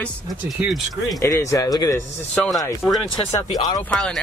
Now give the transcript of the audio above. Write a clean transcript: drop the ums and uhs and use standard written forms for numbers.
That's a huge screen. It is, guys. Look at this. This is so nice. We're going to test out the autopilot and